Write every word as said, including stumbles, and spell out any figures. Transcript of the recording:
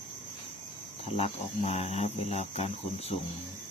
ทะลักออกมานะครับ เวลาการขนส่ง